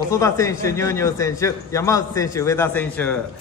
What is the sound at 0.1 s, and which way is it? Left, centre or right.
A man's voice, centre.